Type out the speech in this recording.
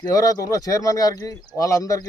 ఎవరైతే ఉన్నారో చైర్మన్ గారికి వాళ్ళందరికీ.